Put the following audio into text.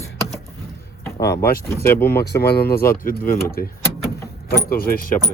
А, бачите, це я був максимально назад віддвинутий. Так то вже і зчеплення.